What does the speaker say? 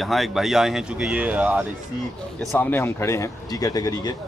यहाँ एक भाई आए हैं, चूँकि ये RHC के सामने हम खड़े हैं जी कैटेगरी के।